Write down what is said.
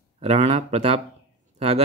Rana Pratap Sagar.